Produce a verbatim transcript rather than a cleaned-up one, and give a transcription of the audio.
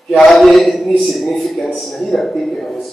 क्या ये इतनी सिग्निफिकेंस नहीं रखती कि हम इस?